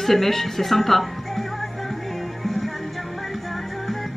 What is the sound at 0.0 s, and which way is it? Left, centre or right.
A woman's voice, centre.